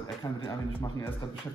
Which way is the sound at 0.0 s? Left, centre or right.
Centre.